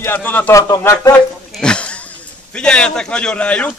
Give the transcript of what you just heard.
Mindjárt oda tartom nektek. Figyeljetek nagyon rájuk.